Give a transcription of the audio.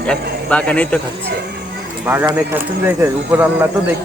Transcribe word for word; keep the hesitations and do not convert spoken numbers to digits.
এক বাগানেই তো খাচ্ছে। বাগানে খাচ্ছেন দেখেন, উপর আল্লাহ তো।